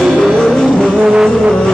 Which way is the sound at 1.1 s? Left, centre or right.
Centre.